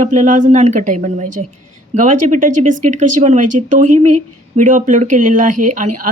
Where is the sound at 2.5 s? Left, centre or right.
Right.